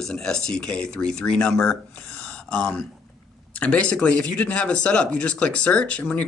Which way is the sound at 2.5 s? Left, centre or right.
Centre.